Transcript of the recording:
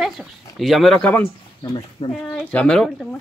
Pesos. ¿Y ya mero acaban? Ya mero, ya mero. ¿Ya mero?